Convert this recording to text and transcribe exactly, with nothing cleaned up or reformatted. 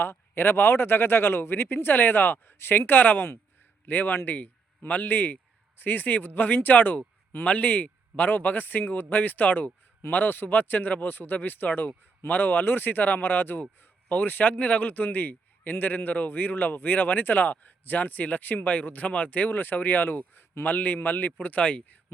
ఎర్రబావుట దగదగలు వినిపించలేదా శంఖారావం? లేవండి, మళ్ళీ శ్రీశ్రీ ఉద్భవించాడు, మళ్ళీ మరో భగత్ సింగ్ ఉద్భవిస్తాడు, మరో సుభాష్ చంద్రబోస్ ఉద్భవిస్తాడు, మరో అల్లూరి సీతారామరాజు పౌరుషాగ్ని రగులుతుంది. ఎందరెందరో వీరుల వీర వనితల ఝాన్సీ లక్ష్మీబాయి, రుద్రమ దేవుల శౌర్యాలు మళ్ళీ మళ్ళీ పుడతాయి.